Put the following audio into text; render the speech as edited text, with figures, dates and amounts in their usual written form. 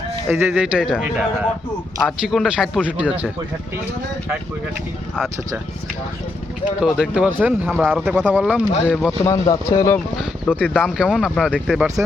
এই যে এটা এটা। এটা, হ্যাঁ। আর চিকনটা 60-65 যাচ্ছে। 65, 60-65। আচ্ছা আচ্ছা, তো দেখতে পাচ্ছেন আমরা আড়তে কথা বললাম যে বর্তমান যাচ্ছে হলো লতির দাম কেমন, আপনারা দেখতে পাচ্ছেন।